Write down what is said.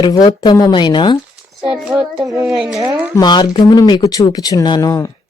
సర్వోత్తమమైన సర్వోత్తమమైన మార్గమును మీకు చూపుచున్నాను.